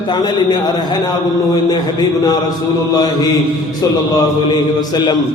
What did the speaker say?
തണലിന് അർഹനാകുന്നു എന്ന് ഹബീബുനാ റസൂലുള്ളാഹി സ്വല്ലല്ലാഹു അലൈഹി വസല്ലം.